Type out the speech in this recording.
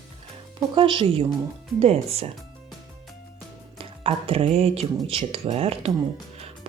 Покажи йому, де це. А третьому й четвертому.